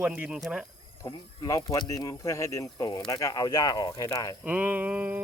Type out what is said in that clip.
วนดินใช่ไหม ผมลองพรวนดินเพื่อให้ดินโปร่งแล้วก็เอาหญ้าออกให้ได้ อืม